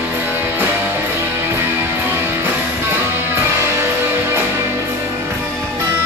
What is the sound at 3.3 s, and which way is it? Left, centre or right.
Music, right.